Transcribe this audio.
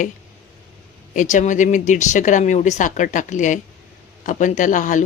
याच्यामध्ये मी 150 ग्राम एवढी साखर टाकली आहे. आपण त्याला हलवून.